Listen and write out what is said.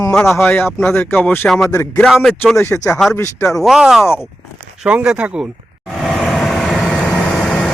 মারা হয়। আপনাদেরকে অবশ্যই আমাদের গ্রামে চলে এসেছে হারভেস্টার। ওয়াও, সঙ্গে থাকুন।